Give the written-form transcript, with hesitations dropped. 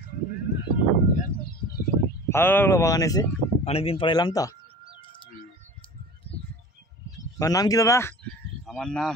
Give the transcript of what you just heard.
ভালো লাগলো বাগান এসে, অনেকদিন পরে এলাম তো। তোমার নাম কি দাদা? আমার নাম।